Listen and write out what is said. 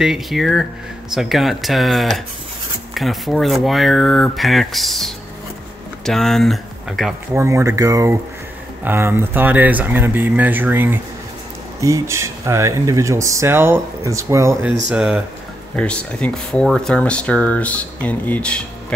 Here. So I've got kind of four of the Wirepacks done. I've got four more to go. The thought is I'm going to be measuring each individual cell, as well as there's I think four thermistors in each